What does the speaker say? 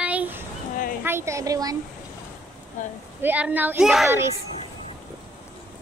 Hi. Hi. Hi to everyone. Hi. We are now in the Paris.